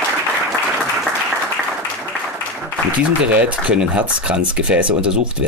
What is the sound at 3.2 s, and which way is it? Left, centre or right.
Speech, right.